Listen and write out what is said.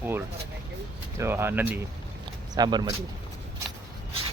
પુલ. જો આ નદી સાબરમતી.